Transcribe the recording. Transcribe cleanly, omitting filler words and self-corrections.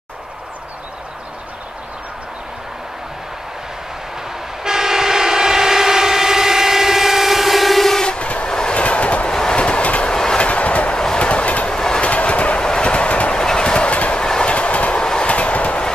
(no speech)